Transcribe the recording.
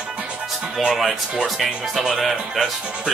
More like sports games and stuff like that. That's pretty.